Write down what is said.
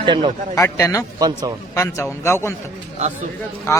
98. 98. 55. 55. गाव कोणतं? आसू.